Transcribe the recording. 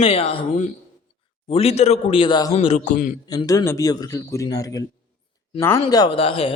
உண்மையாகவும் ஒளி தரக்கூடியதாகவும் இருக்கும் என்று நபி அவர்கள் கூறினார்கள். நான்காவதாக,